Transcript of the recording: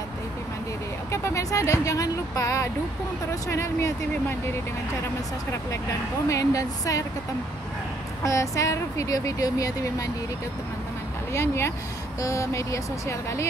TV Mandiri. Oke pemirsa, dan jangan lupa dukung terus channel Mia TV Mandiri dengan cara mensubscribe, like, dan komen, dan share video-video Mia TV Mandiri ke teman-teman kalian ya, ke media sosial kalian.